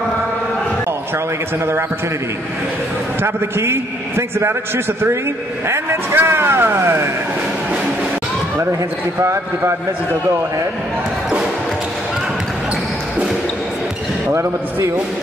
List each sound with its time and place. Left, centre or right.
3.2 s speech: right
9.2 s speech: right
14.2 s speech: right